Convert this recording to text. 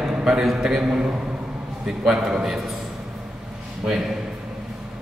Ocupar el trémolo de 4 dedos. Bueno.